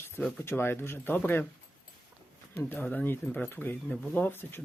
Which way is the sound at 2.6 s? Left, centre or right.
Left.